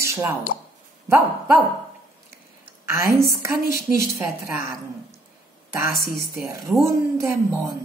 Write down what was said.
Schlau. Wow, wow. Eins kann ich nicht vertragen, das ist der runde Mond.